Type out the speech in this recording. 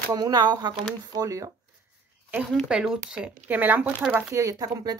Como una hoja, como un folio. Es un peluche que me lo han puesto al vacío y está completamente.